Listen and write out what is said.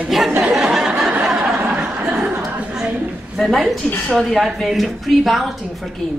The 90s saw the advent of pre-balloting for games.